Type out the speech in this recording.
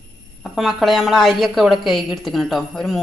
അപ്പോൾ മക്കളെ, നമ്മൾ അരിയൊക്കെ ഇവിടെ കഴുകി എടുത്തിക്കണം കേട്ടോ. ഒരു